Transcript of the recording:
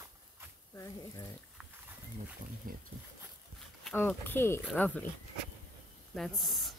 Right here. Right. I make one here too. Okay, lovely. That's